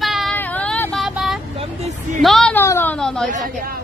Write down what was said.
Bye. Oh, bye bye. No, no, no, no, no. It's okay.